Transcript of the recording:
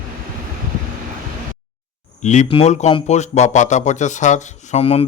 লিফমোল্ড compost বা পাতা পচা সার সম্বন্ধে।